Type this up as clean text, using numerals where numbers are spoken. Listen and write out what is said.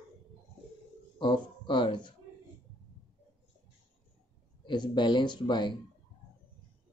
Of earth is balanced by.